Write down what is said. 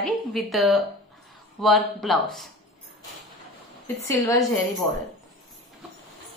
With work blouse with silver zari border.